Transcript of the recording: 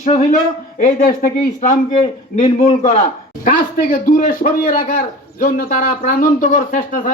ছিল এই দেশ থেকে ইসলামকে নির্মূল করা, কাছ থেকে দূরে সরিয়ে রাখার জন্য তারা প্রাণান্তকর চেষ্টা।